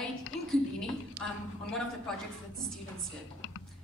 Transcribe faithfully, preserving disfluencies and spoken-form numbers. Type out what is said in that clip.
In Coolini um, on one of the projects that the students did.